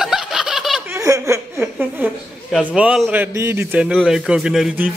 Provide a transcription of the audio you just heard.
Gaspol ready di channel Eko Kenari TV.